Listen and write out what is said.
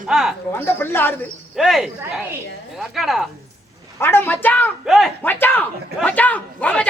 இப்ப வந்த பிள்ளை ஆறுது. ஏய், எங்க அக்காடா. அட மச்சான். ஏய். மச்சான் மச்சான் வா மச்சான்.